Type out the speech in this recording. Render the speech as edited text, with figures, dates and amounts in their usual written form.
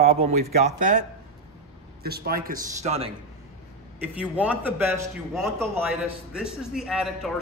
Problem, we've got that. This bike is stunning. If you want the best, you want the lightest, this is the Addict R.